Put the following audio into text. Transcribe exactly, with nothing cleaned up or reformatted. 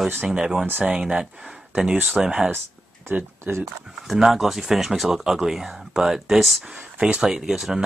Noticing that everyone's saying that the new Slim has the, the, the not glossy finish makes it look ugly, but this faceplate gives it a